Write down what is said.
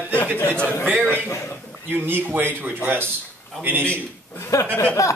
I think it's a very unique way to address an issue.